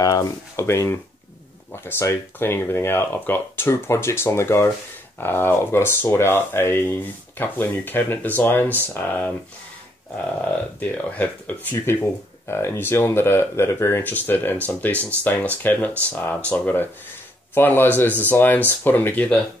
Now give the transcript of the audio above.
I've been, like I say, cleaning everything out. I've got two projects on the go. I've got to sort out a couple of new cabinet designs. I have a few people in New Zealand that are very interested in some decent stainless cabinets. So I've got to finalize those designs, put them together.